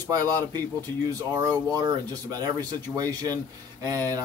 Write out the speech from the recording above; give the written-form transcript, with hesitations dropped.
By a lot of people to use RO water in just about every situation, and